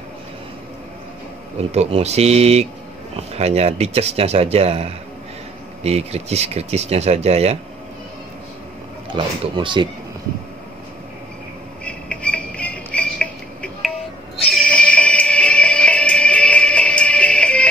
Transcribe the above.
Untuk musik hanya dicesnya saja, di kercis-kercisnya saja ya. Kalau untuk musik.